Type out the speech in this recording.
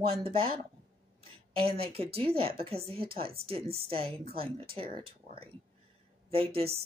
Won the battle. And they could do that because the Hittites didn't stay and claim the territory. They just